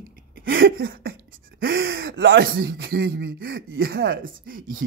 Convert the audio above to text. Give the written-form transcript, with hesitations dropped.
Nice and creamy. Yes.